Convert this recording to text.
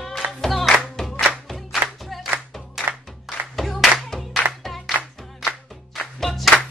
Sorrow into treasure. You pay me back in time. What you